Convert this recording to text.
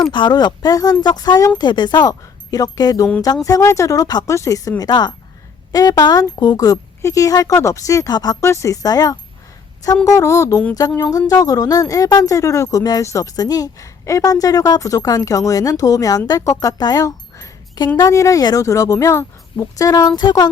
바로 옆에 흔적 사용 탭에서 이렇게 농장 생활재료로 바꿀 수 있습니다. 일반, 고급, 희귀 할 것 없이 다 바꿀 수 있어요. 참고로 농장용 흔적으로는 일반 재료를 구매할 수 없으니 일반 재료가 부족한 경우에는 도움이 안 될 것 같아요. 갱단이를 예로 들어보면 목재랑 채광.